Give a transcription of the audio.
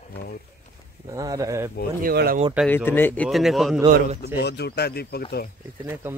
ना रे, पन्नी वाला मोटा, इतने इतने कमजोर बच्चे। बहुत झूठा है दीपक तो। इतने कम।